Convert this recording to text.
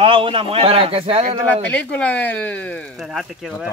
Ah, una muela. Para que sea de la película del... Espérate, quiero ver.